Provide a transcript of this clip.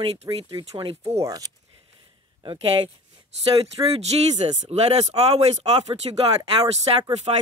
23 through 24. Okay? So through Jesus, let us always offer to God our sacrifice.